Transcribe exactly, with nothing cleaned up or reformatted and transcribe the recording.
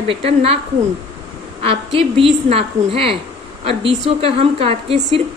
बेटा नाखून, आपके बीस नाखून हैं और बीसों का हम काट के सिर्फ।